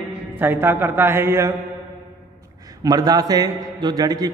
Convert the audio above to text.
सहायता करता है। यह मृदा से जो जड़ की।